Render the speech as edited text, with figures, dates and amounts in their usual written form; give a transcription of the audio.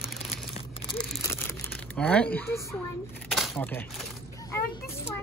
All right. I want this one. Okay. I want this one.